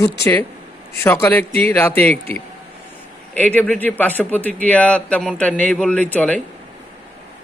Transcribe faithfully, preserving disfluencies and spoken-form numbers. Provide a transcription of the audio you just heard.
হচ্ছে সকালে একটি, রাতে একটি। এই ট্যাবলেটটির পার্শ্ব প্রতিক্রিয়া তেমনটা নেই বললেই চলে।